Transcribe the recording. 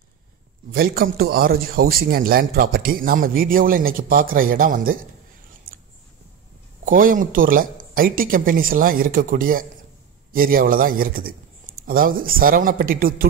Welcome to RG housing and land property. நாம் வீடியோவில் இன்றைக்கி பார்க்குற இடம் வந்து கோயமுத்தூரில் IT companies எல்லாம் இருக்கக்கூடிய ஏரியாவில் தான் இருக்குது. அதாவது சரவணம்பட்டி டு.